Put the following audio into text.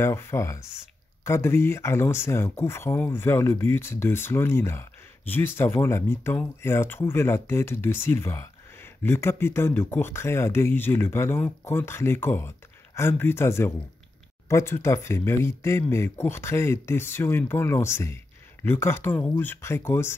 Face. Kadri a lancé un coup franc vers le but de Slonina juste avant la mi-temps et a trouvé la tête de Silva. Le capitaine de Courtrai a dirigé le ballon contre les cordes. 1-0. Pas tout à fait mérité, mais Courtrai était sur une bonne lancée. Le carton rouge précoce.